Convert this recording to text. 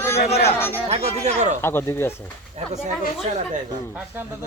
দিকে করো। আগর দিকে আছে।